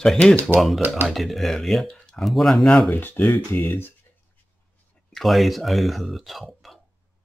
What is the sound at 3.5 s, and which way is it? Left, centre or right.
Speech, left.